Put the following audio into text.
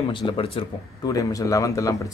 டைமென்ஷனில் படிச்சிருப்போம். 2 dimension 11th எல்லாம் படிச்சிருப்போம்.